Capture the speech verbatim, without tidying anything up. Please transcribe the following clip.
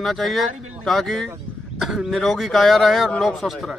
चाहिए ताकि निरोगी काया रहे और लोग स्वस्थ रहें।